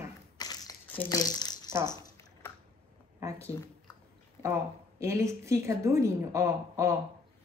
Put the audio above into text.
Quer ver? Tó. Aqui. Ó, ele fica durinho, ó, ó.